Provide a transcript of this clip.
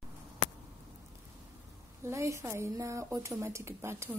Life haina automatic button.